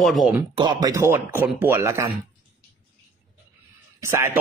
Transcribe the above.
ษผมก็ไปโทษคนป่วนแล้วกัน สาย